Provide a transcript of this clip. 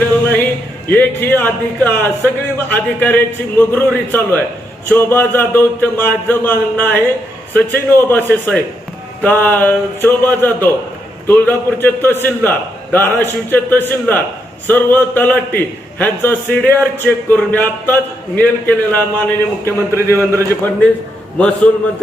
नाही. एकही सगळी अधिकाऱ्याची मगरुरी चालू आहे. शोभा जाधव, माझं मागणं आहे, सचिन ओबासे साहेब, शोभा जाधव, तुळजापूरचे तहसीलदार, धाराशिवचे तहसीलदार, सर्व तलाठी ह्यांचा CDR check करून मी आत्ताच मेल केलेला आहे माननीय मुख्यमंत्री देवेंद्रजी फडणवीस, महसूल मंत्री.